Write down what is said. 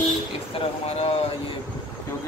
इस तरह हमारा ये।